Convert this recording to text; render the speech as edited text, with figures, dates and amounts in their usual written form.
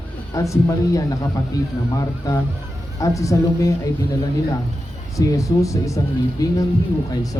At si Maria na kapatid na Marta at si Salome ay dinala nila si Jesus sa isang libingang hinukay sa